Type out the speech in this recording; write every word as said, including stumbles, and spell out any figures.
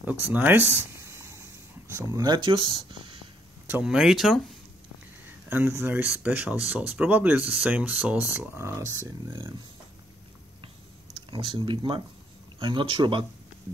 Looks nice. Some lettuce, tomato, and very special sauce. Probably it's the same sauce as in uh, as in Big Mac. I'm not sure, but.